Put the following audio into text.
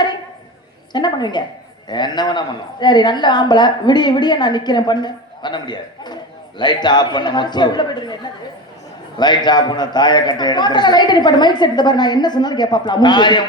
என்ன பண்ணுவீங்க? என்ன வேணா பண்ணலாம். சரி, நல்ல ஆம்பளை, விடிய விடிய நான் நிக்கிறேன், பண்ணு. பண்ண முடியாது. லைட் ஆஃப் பண்ண முத்து. உள்ள போயிட்டு என்னது? லைட் ஆஃப் பண்ண தாயை கட்ட எடுத்து. லைட் நிப்பாட்டு, மைக் செட் பாரு, நான் என்ன சொன்னாலும் கேப்பாப்ல. தாயை.